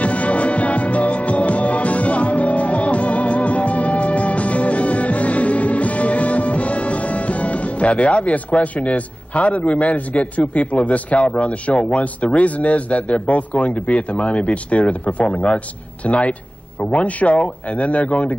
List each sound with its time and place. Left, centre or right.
0.0 s music: left
16.1 s speech: left